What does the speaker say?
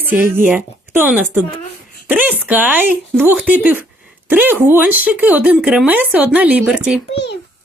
Є. Хто у нас тут? Три скай двох типів, три гонщики, один кремес і одна ліберті.